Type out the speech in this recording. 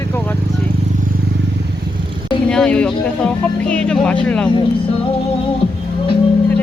것 같지. 그냥 요 옆에서 커피 좀 마시려고.